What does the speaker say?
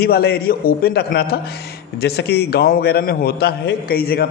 वाला area open रखना था, जैसा कि गांव वगैरह में होता है कई जगह।